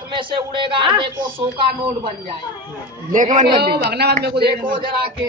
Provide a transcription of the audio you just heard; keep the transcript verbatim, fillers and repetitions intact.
में से उड़ेगा, देखो सौ का नोट बन जाए। लेके मन देखो जरा के।